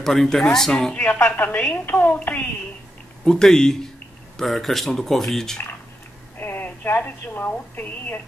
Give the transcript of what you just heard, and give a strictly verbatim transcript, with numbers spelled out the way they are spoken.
Para internação. Diária de apartamento ou U T I? U T I, para a questão do Covid. É, diária de uma U T I.